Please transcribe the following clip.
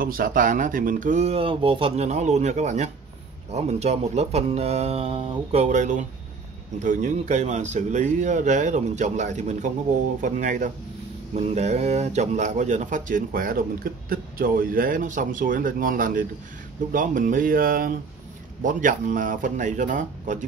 Không xả tàn á, thì mình cứ vô phân cho nó luôn nha các bạn nhé. Đó, mình cho một lớp phân hữu cơ vào đây luôn. Thường thường những cây mà xử lý rễ rồi mình trồng lại thì mình không có vô phân ngay đâu. Mình để trồng lại bao giờ nó phát triển khỏe rồi mình kích thích rồi rễ nó xong xuôi nó lên ngon lành thì lúc đó mình mới bón dặm phân này cho nó. Còn những